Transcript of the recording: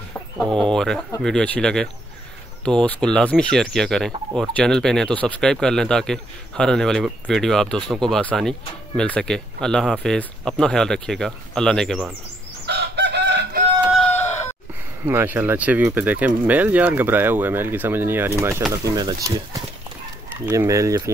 और वीडियो अच्छी लगे तो उसको लाजमी शेयर किया करें और चैनल पे नए तो सब्सक्राइब कर लें ताकि हर आने वाली वीडियो आप दोस्तों को बआसानी मिल सके। अल्लाह हाफिज़, अपना ख्याल रखिएगा, अल्लाह निगहबान। माशाल्लाह अच्छे व्यू पे देखें, मेल यार घबराया हुआ है, मेल की समझ नहीं आ रही। माशाल्लाह फीमेल अच्छी है, ये मेल ये फीमेल।